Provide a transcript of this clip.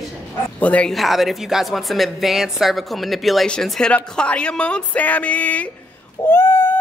Well, there you have it. If you guys want some advanced cervical manipulations, hit up Claudia Moonsammy. Woo!